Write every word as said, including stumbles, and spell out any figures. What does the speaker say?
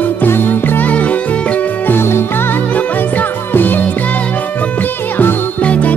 ចាំងព្រៅ តែមិនបានរូបឲ្យសក់មានស្គាល់មកជាអង្គផ្លូវ។